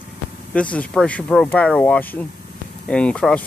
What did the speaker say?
This is Pressure Pro Power Washing in Cross.